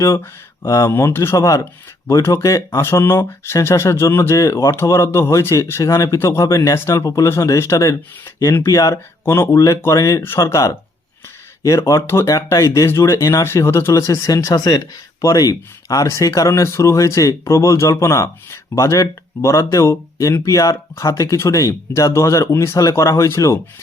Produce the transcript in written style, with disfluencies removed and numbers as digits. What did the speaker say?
মন্ত্রিসভার বৈঠকে আসন্ন সেন্সাসের জন্য যে অর্থ বরাদ্দ হয়েছে সেখানে পৃথকভাবে ন্যাশনাল পপুলেশন রেজিস্টারের এনপিআর কোনো উল্লেখ করেনি সরকার। এর অর্থ একটাই, দেশ জুড়ে এনআরসি হতে চলেছে সেন্সাসের পরেই। আর সেই কারণে শুরু হয়েছে প্রবল জল্পনা। বাজেট বরাদ্দেও এনপিআর খাতে কিছু নেই, যা 2019 সালে করা হয়েছিল।